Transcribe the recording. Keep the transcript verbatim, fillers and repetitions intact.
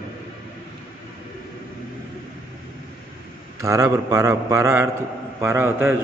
थारा पर पारा, पारा अर्थ पारा होता है।